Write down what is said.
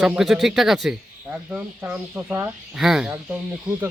সব কিছু ঠিকঠাক আছে? একদম চামচোচা। হ্যাঁ। একদম নিখুঁত।